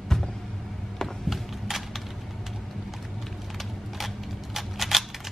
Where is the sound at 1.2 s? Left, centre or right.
Centre.